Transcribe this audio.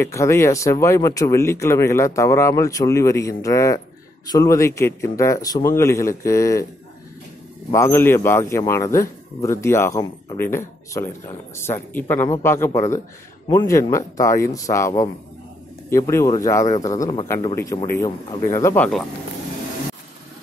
கதையை செவ்வாய் மற்றும் வெள்ளிக்கிழமைகளை தவறாமல் சொல்லி வருகின்ற, சொல்வதை கேட்கின்ற சுமங்கலிகளுக்கு மாங்கல்ய பாக்கியமானது விருத்தியாகும் அப்படின்னு சொல்லியிருக்காங்க. சரி, இப்போ நம்ம பார்க்க போகிறது முன்ஜென்ம தாயின் சாபம் எப்படி ஒரு ஜாதகத்திலிருந்து நம்ம கண்டுபிடிக்க முடியும் அப்படிங்கிறத பார்க்கலாம்.